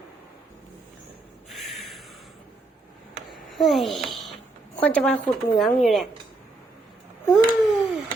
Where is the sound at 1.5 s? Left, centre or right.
Centre.